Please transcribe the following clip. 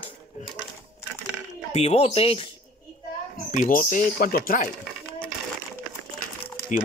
Pivotes. Pivote, ¿cuántos trae?